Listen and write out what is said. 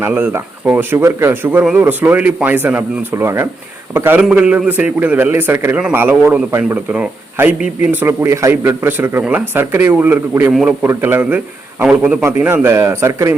நல்லது தான். இப்போ சுகர் வந்து ஒரு ஸ்லோலி பாய்சன் அப்படின்னு சொல்லுவாங்க. அப்போ கரும்புகளிலிருந்து செய்யக்கூடிய அந்த வெள்ளை சர்க்கரைகளை நம்ம அளவோடு வந்து பயன்படுத்தணும். ஹை பிபின்னு சொல்லக்கூடிய high blood pressure இருக்கிறவங்களாம் சர்க்கரை உள்ள இருக்கக்கூடிய மூலப்பொருட்களை வந்து அவங்களுக்கு வந்து பார்த்தீங்கன்னா அந்த சர்க்கரை